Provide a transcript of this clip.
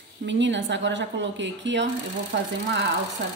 Meninas, agora já coloquei aqui, ó. Eu vou fazer uma alça.